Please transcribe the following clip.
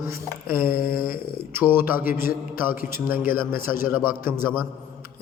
Çoğu takipçimden gelen mesajlara baktığım zaman.